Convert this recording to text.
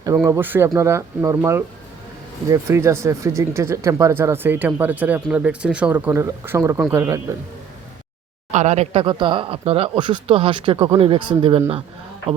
এবং অবশ্যই আপনারা নর্মাল যে ফ্রিজ আছে, ফ্রিজিং টেম্পারেচার আছে, এই টেম্পারেচারে আপনারা ভ্যাকসিন সংরক্ষণ করে রাখবেন। আর আরেকটা কথা, আপনারা অসুস্থ হাঁসকে কখনোই ভ্যাকসিন দেবেন না।